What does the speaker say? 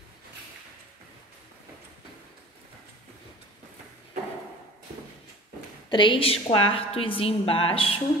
3 quartos embaixo.